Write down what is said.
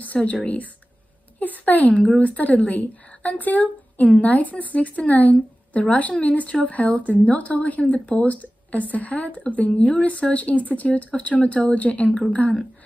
Surgeries. His fame grew steadily until, in 1969, the Russian Ministry of Health did not offer him the post as the head of the new Research Institute of Traumatology in Kurgan.